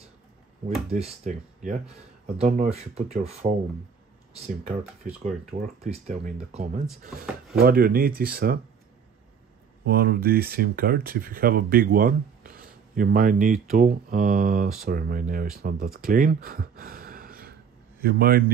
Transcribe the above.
with this thing. Yeah, I don't know if you put your phone SIM card, if it's going to work. Please tell me in the comments. What you need is one of these SIM cards. If you have a big one, you might need to, sorry, my nail is not that clean. You might